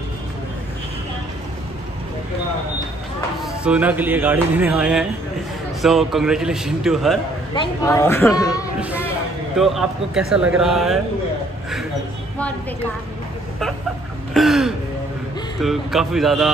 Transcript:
सोना के लिए गाड़ी लेने आए हैं, सो congratulation to her. तो आपको कैसा लग रहा है? बहुत बेकार। तो काफ़ी ज़्यादा।